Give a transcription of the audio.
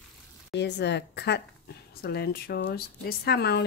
Here's a cut cilantro. This time I only